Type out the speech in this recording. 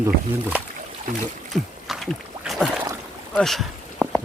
Yendo, yendo, yendo.